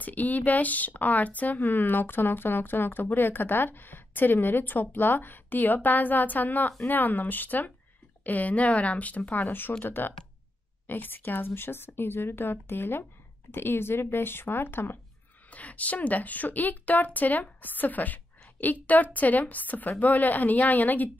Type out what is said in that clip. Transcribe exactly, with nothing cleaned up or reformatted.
i beş artı hmm, nokta nokta nokta nokta buraya kadar terimleri topla diyor. Ben zaten ne, ne anlamıştım? Ee, ne öğrenmiştim? Pardon, şurada da eksik yazmışız. İ üzeri dört diyelim. Bir de i üzeri beş var. Tamam. Şimdi şu ilk dört terim sıfır. İlk dört terim sıfır. Böyle hani yan yana gitti.